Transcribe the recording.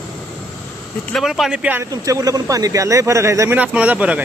इथलं पण पाणी प्या आणि तुमच्या कुठलं पण पाणी प्या, लय फरक आहे, जमीन आसमानाचा फरक आहे.